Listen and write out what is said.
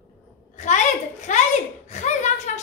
خالد خالد خالد.